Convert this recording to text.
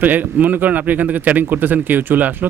মনে করেন আপনি এখান থেকে চ্যাটিং করতেছেন, কেউ চলে আসলো।